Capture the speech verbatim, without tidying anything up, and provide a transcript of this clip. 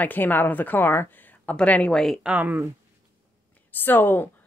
I came out of the car. Uh, but anyway, um, so.